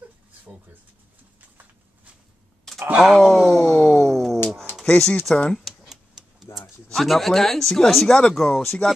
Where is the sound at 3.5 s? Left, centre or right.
Centre.